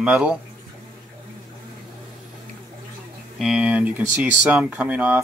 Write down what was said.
Metal. And you can see some coming off.